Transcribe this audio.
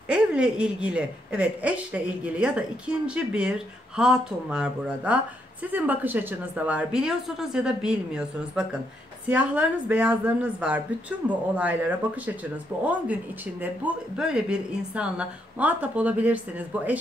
Evle ilgili, evet eşle ilgili ya da ikinci bir hatun var burada. Sizin bakış açınız da var. Biliyorsunuz ya da bilmiyorsunuz. Bakın siyahlarınız beyazlarınız var. Bütün bu olaylara bakış açınız bu 10 gün içinde bu böyle bir insanla muhatap olabilirsiniz. Bu eş.